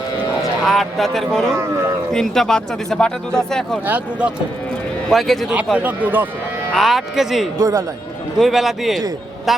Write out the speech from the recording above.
আচ্ছা, 8 দাঁতের গরু, তিনটা বাচ্চা দিছে। বাটে দুধ আছে এখন? হ্যাঁ, দুধ আছে। কয় কেজি দুধ পাবে? 8 লিটার দুধ আছে। 8 কেজি? দুই বেলায়। দুই বেলা দিয়ে। জি। দাম।